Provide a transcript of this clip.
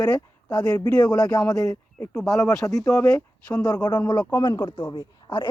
তাদের ভিডিওগুলোকে আমাদের একটু ভালোবাসা দিতে হবে, সুন্দর গঠনমূলক কমেন্ট করতে হবে। আর।